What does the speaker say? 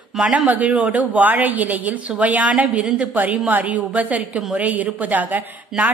மனமகிழ்வோடு வாழை இலையில் சுவையான விருந்து பரிமாறி உபசரிக்கும் முறை இருப்பதாக.